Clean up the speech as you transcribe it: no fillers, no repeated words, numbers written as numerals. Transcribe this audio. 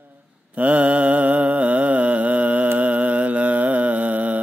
ተለ።